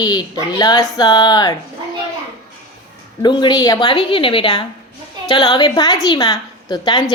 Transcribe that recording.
લસણ, ડુંગળી, આ આવી ગયું ને બેટા? ચલો, હવે ભાજીમાં તો.